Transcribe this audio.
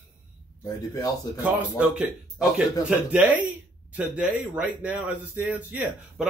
It also depends on the market. Cost, okay. Today, right now, as it stands, yeah. But